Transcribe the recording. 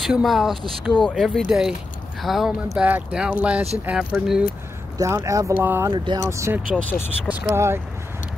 2 miles to school every day, home and back, down Lansing Avenue, down Avalon, or down Central. So subscribe.